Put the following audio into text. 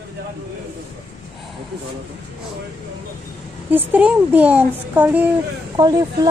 String beans, cauliflower.